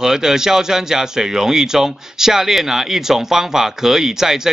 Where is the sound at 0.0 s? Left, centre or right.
Centre.